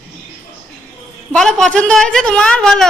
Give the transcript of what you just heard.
বলো পছন্দ হয়েছে তোমার? বলো।